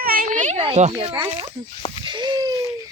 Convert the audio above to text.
તો.